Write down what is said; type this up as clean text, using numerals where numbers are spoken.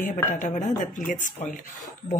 है बटाटा vada, that will get spoiled.